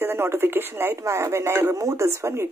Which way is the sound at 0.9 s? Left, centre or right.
Right.